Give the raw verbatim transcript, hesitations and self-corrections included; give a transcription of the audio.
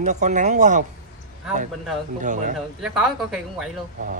Nó có nắng quá không? Không, bình thường, bình thường bình thường. Chắc tối có khi cũng vậy luôn. Ờ.